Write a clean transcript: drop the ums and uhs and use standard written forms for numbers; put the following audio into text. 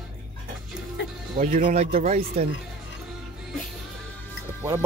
Why you don't like the rice then? What about